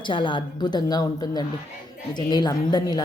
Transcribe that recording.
చాలా అద్భుతంగా ఉంటుందండి. నిజంగా వీళ్ళందరినీ ఇలా.